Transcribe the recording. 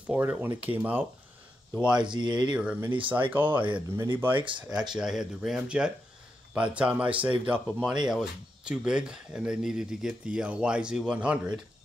Afford it when it came out. The YZ80 or a mini cycle. I had the mini bikes. Actually, I had the Ramjet. By the time I saved up the money, I was too big and I needed to get the YZ100.